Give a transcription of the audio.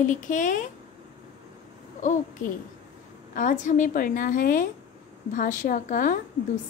लिखे? ओके। आज हमें पढ़ना है भाषा का दूसरा।